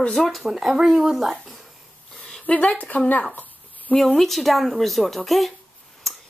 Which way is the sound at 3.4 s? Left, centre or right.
Left.